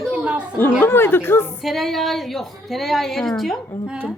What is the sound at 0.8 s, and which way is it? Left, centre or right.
Speech, left.